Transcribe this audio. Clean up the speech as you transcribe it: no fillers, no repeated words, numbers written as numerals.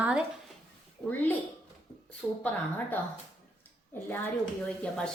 ഉള്ളി സൂപ്പറാണ് കേട്ടോ, എല്ലാവരും ഉപയോഗിക്കുക. പക്ഷേ.